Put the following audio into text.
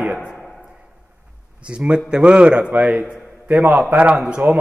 Siis mõttevõõrad, vaid tema päranduse.